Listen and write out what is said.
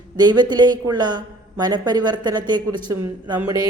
ദൈവത്തിലേക്കുള്ള മനപരിവർത്തനത്തെക്കുറിച്ചും നമ്മുടെ